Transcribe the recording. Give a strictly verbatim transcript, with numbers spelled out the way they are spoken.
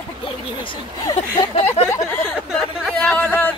Dormida. Dormida.